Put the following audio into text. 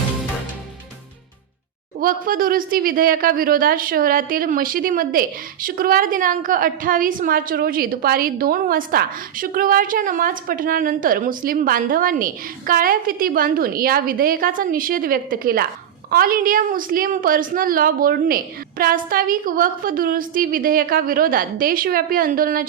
वक्फ दुरुस्ती विधेयकाविरोधात शहरातील मशिदीमध्ये शुक्रवार दिनांक 28 मार्च रोजी दुपारी 2 वाजता शुक्रवारच्या नमाज पठणानंतर मुस्लिम बांधवांनी काळ्या फिती बांधून या विधेयकाचा निषेध व्यक्त केला. All India Muslim Personal Law बोर्डने प्रास्ताविक वक्फ दुरुस्ती विधेयकाविरोधात देशव्यापी आंदोलनाची.